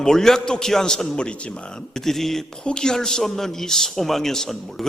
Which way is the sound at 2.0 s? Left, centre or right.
Centre.